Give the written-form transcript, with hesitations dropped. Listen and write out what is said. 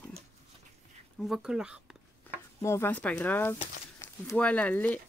On voit que l'arbre. Bon, enfin, c'est pas grave. Voilà les